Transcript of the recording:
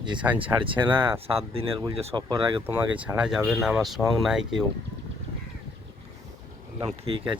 জিসান ছাড়ছে না, 7 দিনের বলছে সফর আগে তোমাকে ছাড়া যাবে না, আমার সঙ্গ নাই কেউ। বললাম ঠিক আছে।